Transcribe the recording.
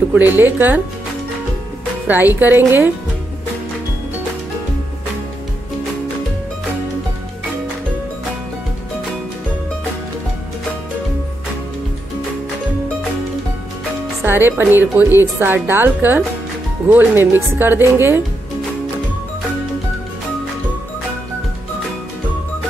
टुकड़े लेकर फ्राई करेंगे। सारे पनीर को एक साथ डालकर घोल में मिक्स कर देंगे।